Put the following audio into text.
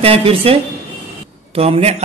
हैं फिर से। तो हमने।